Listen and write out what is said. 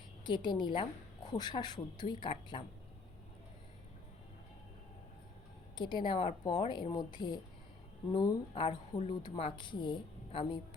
কেটে নিলাম, খোসা শুদ্ধই কাটলাম। কেটে নেওয়ার পর এর মধ্যে নুন আর হলুদ মাখিয়ে আমি।